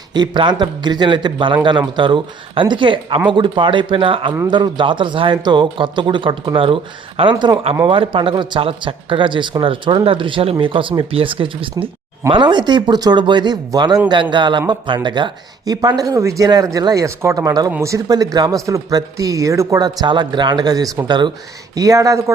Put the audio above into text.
ఈ ప్రాంత గిరిజనులు అయితే బలంగా నమ్ముతారు. అందుకే అమ్మ గుడి పాడైపోయిన అందరూ దాతల సహాయంతో కొత్త గుడి కట్టుకున్నారు. అనంతరం అమ్మవారి పండుగను చాలా చక్కగా చేసుకున్నారు. చూడండి ఆ దృశ్యాలు మీకోసం మీ పిఎస్కే చూపిస్తుంది. మనమైతే ఇప్పుడు చూడబోయేది వనం గంగాలమ్మ పండగ. ఈ పండుగను విజయనగరం జిల్లా ఎస్కోట మండలం ముసిడిపల్లి గ్రామస్తులు ప్రతి ఏడు కూడా చాలా గ్రాండ్గా చేసుకుంటారు. ఈ ఏడాది కూడా.